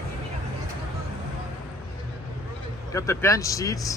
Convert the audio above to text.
Got the bench seats.